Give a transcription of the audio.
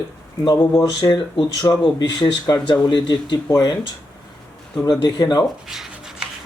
নববর্ষের উৎসব ও বিশেষ কার্যাবলী, এটি একটি পয়েন্ট, তোমরা দেখে নাও।